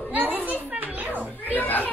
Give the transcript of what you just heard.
No, this is from you.